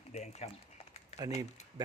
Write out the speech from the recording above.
แดงฉ่ำ อันนี้